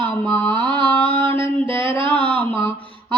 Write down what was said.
Ananda Rama.